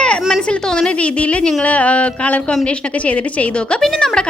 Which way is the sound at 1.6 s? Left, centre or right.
Left.